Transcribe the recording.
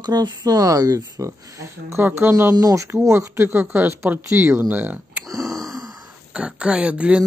Красавица. Как она ножки. Ох ты, какая спортивная. Какая длина.